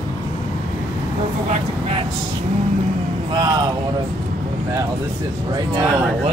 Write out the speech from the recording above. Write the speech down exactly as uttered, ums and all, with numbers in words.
Prophylactic match. Mm, wow, what a, what a battle this is right now. What